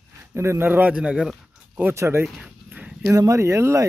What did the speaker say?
இந்த நடராஜ் நகர், கோச்சடை, இந்த மாதிரி எல்லா